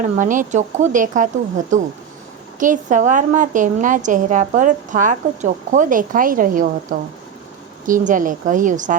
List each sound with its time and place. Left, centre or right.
0.0 s a woman's voice: right